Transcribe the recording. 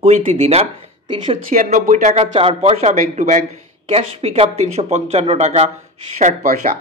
Kuwaiti দিনার 396 টাকা 4 পয়সা, bank to bank cash pick up 355 টাকা 60 পয়সা।